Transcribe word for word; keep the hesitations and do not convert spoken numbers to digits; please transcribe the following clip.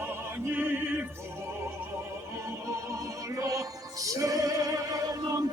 Ані воля. Ще нам.